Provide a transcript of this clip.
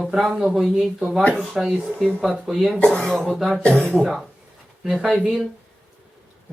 Рівноправного їй товариша і співспадкоємця благодаті життя. Нехай він.